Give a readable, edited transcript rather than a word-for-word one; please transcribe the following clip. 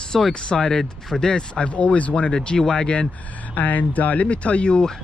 So excited for this. I've always wanted a G-Wagon, and let me tell you